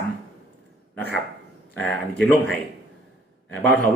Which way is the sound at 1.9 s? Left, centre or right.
Centre.